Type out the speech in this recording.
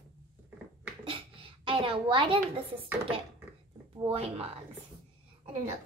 I know, why didn't the sister get boy mugs? I don't know.